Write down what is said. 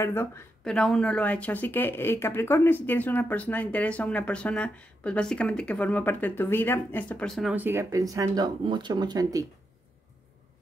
Pero aún no lo ha hecho. Así que, Capricornio, si tienes una persona de interés o una persona, pues básicamente que formó parte de tu vida, esta persona aún sigue pensando mucho, mucho en ti.